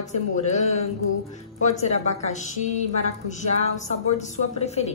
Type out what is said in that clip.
Pode ser morango, pode ser abacaxi, maracujá, o sabor de sua preferência.